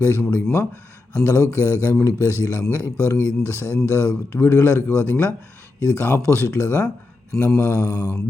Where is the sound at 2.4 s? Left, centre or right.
Left.